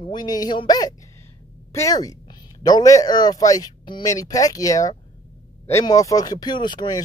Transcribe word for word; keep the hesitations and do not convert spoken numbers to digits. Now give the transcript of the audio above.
We need him back. Period. Don't let Errol fight Manny Pacquiao. They motherfucking computer screens.